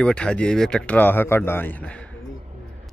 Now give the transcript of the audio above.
बैठा दिए, एक ट्रैक्टर आ है, काढ़ा इसने।